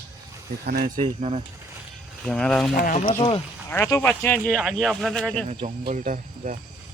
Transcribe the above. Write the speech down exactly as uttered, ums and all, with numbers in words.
এখানে এসেই মানে ক্যামেরার মধ্যে আমরা তো আগাতেও পারছি না যে আগে আপনাদের কাছে জঙ্গলটা যা।